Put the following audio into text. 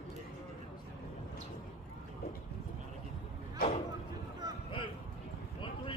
Hey, 1-3.